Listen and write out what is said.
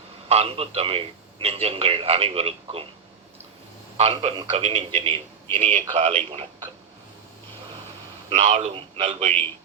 அன்பு தமிழ் நெஞ்சங்கள் அனைவருக்கும் அன்பன் கவிநெஞ்சனின் இனிய காலை வணக்கம். நாளும் நல்வழி.